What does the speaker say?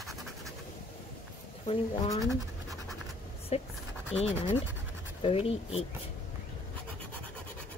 21, 6, and 38.